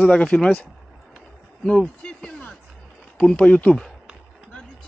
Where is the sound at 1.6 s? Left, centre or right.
Centre.